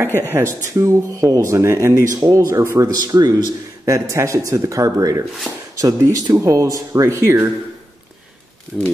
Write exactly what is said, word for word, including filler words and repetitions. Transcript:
Bracket has two holes in it, and these holes are for the screws that attach it to the carburetor. So these two holes right here, let me